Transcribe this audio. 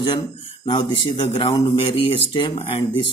Now this is the ground meristem and this